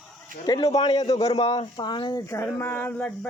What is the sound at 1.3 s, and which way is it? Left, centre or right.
Speech, left.